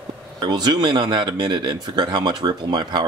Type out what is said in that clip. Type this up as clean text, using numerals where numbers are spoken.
We'll zoom in on that a minute and figure out how much ripple my power